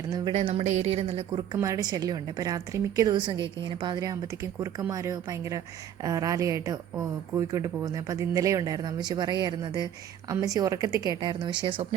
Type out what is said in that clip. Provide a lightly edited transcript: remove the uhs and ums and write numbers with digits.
ഇവിടെ നമ്മുടെ ഏരിയയിൽ നല്ല കുറുക്കന്മാരുടെ ശല്യമുണ്ട്. അപ്പോൾ രാത്രി മിക്ക ദിവസവും കേൾക്കും ഇങ്ങനെ പാതിരാകുമ്പോഴത്തേക്കും കുറുക്കന്മാർ ഭയങ്കര റാലിയായിട്ട് കൂവിക്കൊണ്ട് പോകുന്നത്. അപ്പോൾ അത് ഇന്നലെ ഉണ്ടായിരുന്നു. അമ്മച്ചി പറയുമായിരുന്നു, അത് അമ്മച്ചി ഉറക്കത്തിൽ കേട്ടായിരുന്നു, പക്ഷേ സ്വപ്നം.